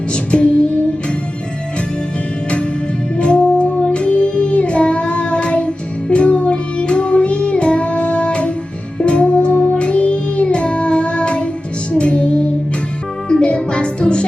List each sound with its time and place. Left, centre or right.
0.1 s music: left
3.2 s music: left